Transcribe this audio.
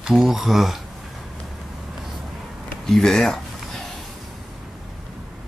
Pour l'hiver.